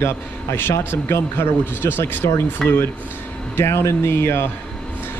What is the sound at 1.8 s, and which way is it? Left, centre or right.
Speech, left.